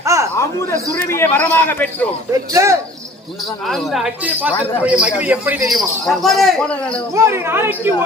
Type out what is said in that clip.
அமுத சுரபியை வரமாக பெற்றோம். அந்த அட்சய பாத்திரத்துடைய மகிமை எப்படி தெரியுமா? ஒரு நாளைக்கு.